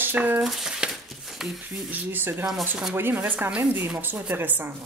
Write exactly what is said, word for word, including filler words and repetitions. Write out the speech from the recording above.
Et puis, j'ai ce grand morceau. Comme vous voyez, il me reste quand même des morceaux intéressants, là.